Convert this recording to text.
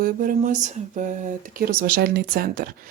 Виберемось в такий розважальний центр.